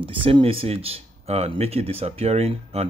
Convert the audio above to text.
The same message and make it disappearing, and